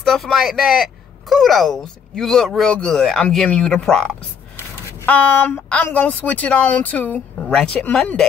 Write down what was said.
Stuff like that. Kudos. You look real good. I'm giving you the props. I'm gonna switch it on to Ratchet Monday.